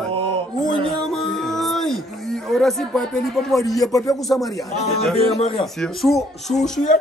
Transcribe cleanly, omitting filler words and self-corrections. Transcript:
Ô nha mai! Oracy papia li pamodi ia papia ku Samaria. Ave Maria. Xuxu é